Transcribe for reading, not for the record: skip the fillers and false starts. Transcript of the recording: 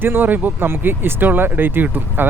എന്ന് പറയുമ്പോൾ നമുക്ക് ഇഷ്ടമുള്ള ഡേറ്റ് കിട്ടും.